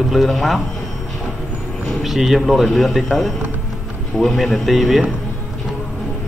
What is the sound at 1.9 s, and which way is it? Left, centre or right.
A man's voice, centre.